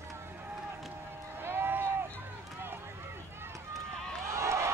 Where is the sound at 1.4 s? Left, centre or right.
Right.